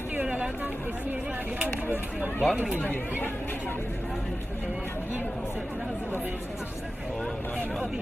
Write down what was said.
Yörelerden esinlenerek yapabiliyoruz. Var mı ilgi? Giyim konseptini hazırlamaya çalıştık. Oo, maşallah.